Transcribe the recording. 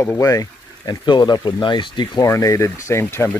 All the way and fill it up with nice dechlorinated, same temperature.